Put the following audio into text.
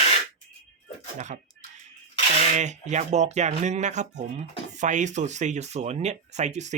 นะครับ แต่อยากบอกอย่างหนึ่งนะครับผมไฟสูตร 4.0 เนี่ยใส่